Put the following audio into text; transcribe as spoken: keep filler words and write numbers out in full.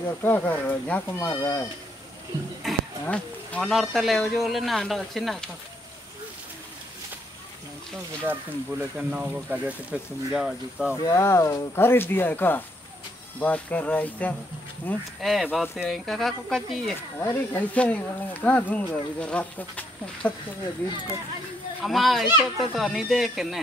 इधर क्या कर रहा है, झांक मार रहा है? हाँ? Honor tele uju lena ando china ko. तो उधर तुम बोले के ना वो काजे ते समझाओ जुकाओ। क्या खरीद दिया है का बात कर रहा है क्या? ए बहुत इनका का को कची है। अरे कैसे नहीं बोलेंगे, कहाँ घूम रहा है इधर रात को, रात को या दिन को? अमा ऐसे तो तो नहीं देख ने।